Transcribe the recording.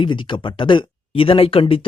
விதிக்கப்பட்டது. இதனை கண்டித்து